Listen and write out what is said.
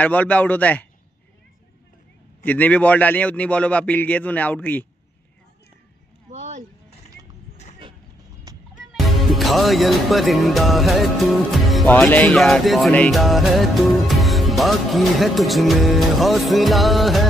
हर ball पे out होता है। जितनी भी बॉल डाली है उतनी बॉलों पे अपील की है तूने, आउट की। बॉल। घायल परिंदा है तू, बॉलिंग यार, बॉलिंग। जिंदा है तू, बाकी है तुझ में हौसला है।